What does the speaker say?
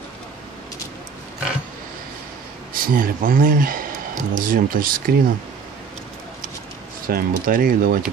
Сняли панель, разъем тачскрина, ставим батарею. Давайте.